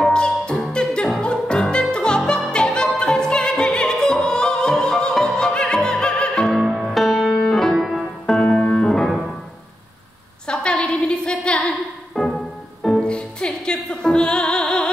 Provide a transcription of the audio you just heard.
Qui toutes deux ou toutes trois portaient presque des couronnes. Sans parler des menus frétins, tels que